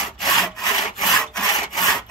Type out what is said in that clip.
(no speech)